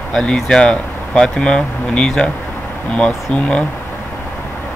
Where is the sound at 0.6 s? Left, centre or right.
Centre.